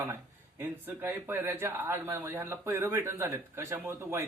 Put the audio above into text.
नाही. यांचं काही पैऱ्याच्या आड म्हणजे ह्यांना पैरं भेटन झालेत. कशामुळे? तर.